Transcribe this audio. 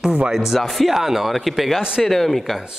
Vai desafiar na hora que pegar a cerâmica.